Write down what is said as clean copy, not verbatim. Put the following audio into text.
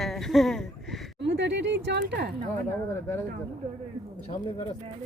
দামোদরের এই জলটা? হ্যাঁ, দামোদরের ব্যারাজের জল। সামনে ব্যারাজ।